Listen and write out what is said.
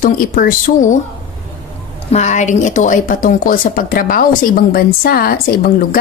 I-pursue. Maaaring ito ay patungkol sa pagtrabaho sa ibang bansa, sa ibang lugar.